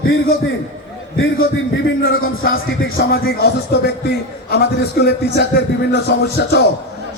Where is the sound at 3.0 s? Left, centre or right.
Left.